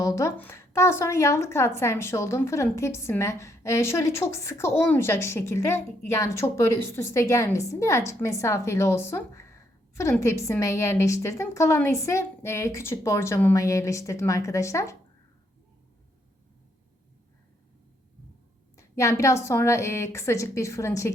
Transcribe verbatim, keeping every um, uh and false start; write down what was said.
Oldu. Daha sonra yağlı kağıt sermiş olduğum fırın tepsime şöyle çok sıkı olmayacak şekilde, yani çok böyle üst üste gelmesin, birazcık mesafeli olsun. Fırın tepsime yerleştirdim. Kalanı ise küçük borcamıma yerleştirdim arkadaşlar. Yani biraz sonra kısacık bir fırın çekimi.